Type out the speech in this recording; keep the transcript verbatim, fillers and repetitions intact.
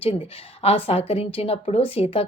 ఆ సహకరించినప్పుడు సీత.